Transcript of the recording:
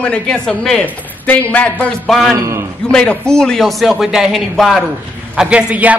Against a myth. Think Mac versus Bonnie. You made a fool of yourself with that Henny bottle. I guess the yap.